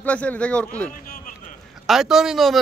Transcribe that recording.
Gaplashaylik, договор qiling. Aytovring nomer.